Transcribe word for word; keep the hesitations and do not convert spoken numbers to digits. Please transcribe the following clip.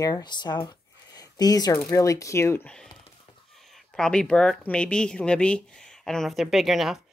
So these are really cute. Probably Burke, maybe Libby. I don't know if they're big enough.